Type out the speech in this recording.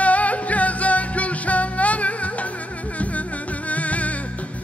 Gezen gülşenleri.